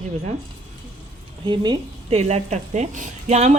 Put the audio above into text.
हे बघा, हे मी तेलात टाकते. यामध्ये.